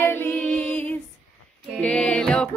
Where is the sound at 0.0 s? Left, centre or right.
Left.